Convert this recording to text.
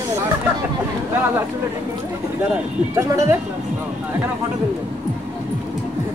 দাঁড়া, চশমাটা দে, এখানে ফটো তুলবো।